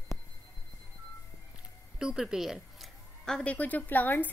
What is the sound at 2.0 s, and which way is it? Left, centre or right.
A woman's voice, centre.